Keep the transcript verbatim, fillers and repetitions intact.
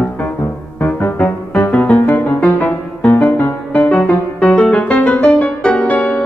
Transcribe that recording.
(no speech)